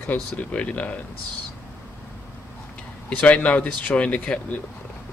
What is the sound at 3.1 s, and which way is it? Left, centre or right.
Speech, centre.